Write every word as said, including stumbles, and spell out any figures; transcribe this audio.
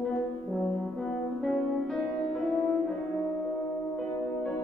(no speech)